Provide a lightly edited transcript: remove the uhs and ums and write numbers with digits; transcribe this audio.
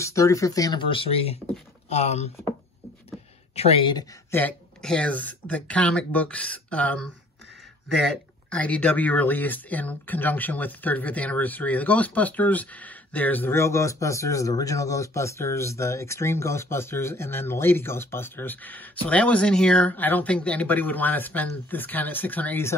35th anniversary trade that has the comic books that IDW released in conjunction with the 35th anniversary of the Ghostbusters. There's the real Ghostbusters, the original Ghostbusters, the Extreme Ghostbusters, and then the Lady Ghostbusters. So that was in here. I don't think anybody would want to spend this kind of $687.